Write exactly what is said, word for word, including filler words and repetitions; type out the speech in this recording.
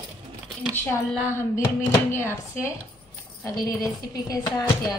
इंशाअल्लाह हम फिर मिलेंगे आपसे अगली रेसिपी के साथ या।